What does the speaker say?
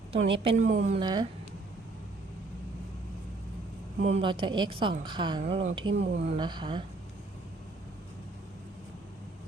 ตรงนี้เป็นมุมนะ มุมเราจะ x 2 ครั้งลงที่มุมนะคะ